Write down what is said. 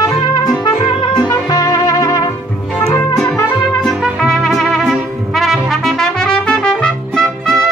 (no speech)